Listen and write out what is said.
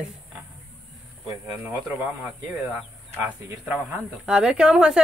Ajá. Pues nosotros vamos aquí, ¿verdad? A seguir trabajando. A ver qué vamos a hacer.